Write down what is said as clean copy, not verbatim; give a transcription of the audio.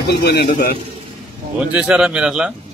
Phone చేశారా మీరు అసలు?